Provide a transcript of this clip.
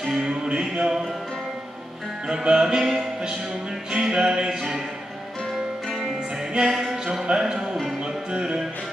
기울이며 그런 밤이 다시 오길 기다리지. 인생에 정말 좋은 것들을.